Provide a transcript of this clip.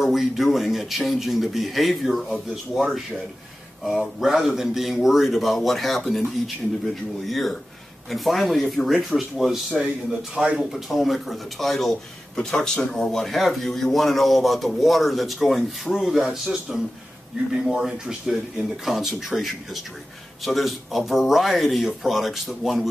Are we doing at changing the behavior of this watershed rather than being worried about what happened in each individual year? And finally, if your interest was, say, in the tidal Potomac or the tidal Patuxent or what have you, you want to know about the water that's going through that system, you'd be more interested in the concentration history. So there's a variety of products that one would